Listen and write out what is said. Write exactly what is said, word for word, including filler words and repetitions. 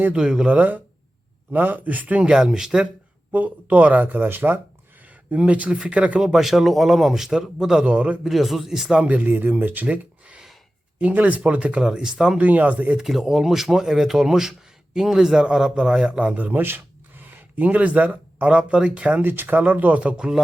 Duygularına üstün gelmiştir. Bu doğru arkadaşlar. Ümmetçilik fikir akımı başarılı olamamıştır. Bu da doğru. Biliyorsunuz İslam Birliği'ydi ümmetçilik. İngiliz politikaları İslam dünyasında etkili olmuş mu? Evet, olmuş. İngilizler Arapları ayaklandırmış. İngilizler Arapları kendi çıkarları doğrultusunda kullan.